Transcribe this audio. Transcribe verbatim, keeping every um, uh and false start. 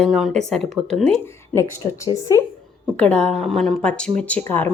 విధంగా ఉంటే సరిపోతుంది. నెక్స్ట్ వచ్చేసి ఇక్కడ మనం పచ్చిమిర్చి కారం.